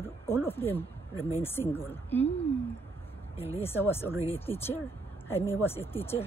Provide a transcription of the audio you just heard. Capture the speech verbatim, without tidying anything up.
All of them remained single. Mm. Elisa was already a teacher. Jaime was a teacher.